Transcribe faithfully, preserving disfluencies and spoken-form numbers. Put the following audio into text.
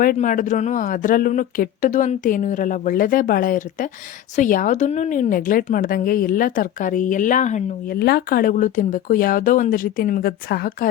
Avoid ಮಾಡಿದ್ರೂ ಅದರಲ್ಲೂ ಕೆಟ್ಟದು ಅಂತ ಏನೂ ಇರಲ್ಲ, ಒಳ್ಳೆಯದೇ ಭಾಳ ಇರುತ್ತೆ. ಸೊ ಯಾವುದನ್ನು ನೀವು ನೆಗ್ಲೆಕ್ಟ್ ಮಾಡ್ದಂಗೆ ಎಲ್ಲ ತರಕಾರಿ, ಎಲ್ಲ ಹಣ್ಣು, ಎಲ್ಲ ಕಾಳುಗಳು ತಿನ್ನಬೇಕು. ಯಾವುದೋ ಒಂದು ರೀತಿ ನಿಮ್ಗೆ ಅದು ಸಹಕಾರಿ.